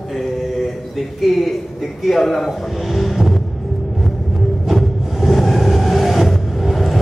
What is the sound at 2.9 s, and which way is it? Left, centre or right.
Music, centre.